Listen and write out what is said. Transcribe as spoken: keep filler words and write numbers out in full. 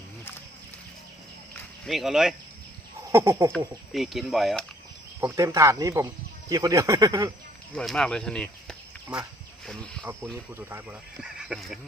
นี่ก็เลย พี่กินบ่อยอ่ะ ผมเต็มถาดนี้ผมกินคนเดียว อร่อยมากเลยชะนี มา ผมเอาปูนี้ปูสุดท้ายพอแล้ว อืม